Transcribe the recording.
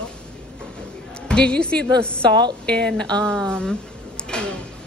Did you see the salt in?